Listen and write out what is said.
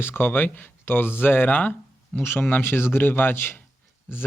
Wojskowej, to zera muszą nam się zgrywać.